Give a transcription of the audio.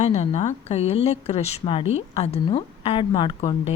ಕೈಯಲ್ಲೇ ಕ್ರಷ್ ಮಾಡಿ ಅದನ್ನು ಆ್ಯಡ್ ಮಾಡಿಕೊಂಡೆ.